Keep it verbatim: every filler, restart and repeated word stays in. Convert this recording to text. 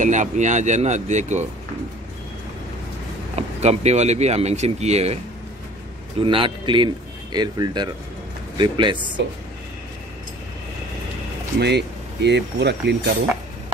आप यहाँ जो है ना देखो, अब कंपनी वाले भी यहाँ मेंशन किए हुए, do not clean air filter replace. मैं ये पूरा क्लीन कर रहा हूँ।